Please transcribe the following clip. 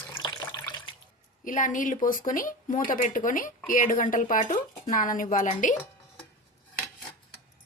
ఇలా నీళ్లు పోసుకొని మూత పెట్టుకొని 7 గంటల పాటు నాననివ్వాలండి.